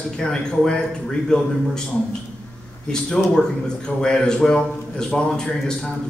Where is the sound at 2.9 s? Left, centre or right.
Centre.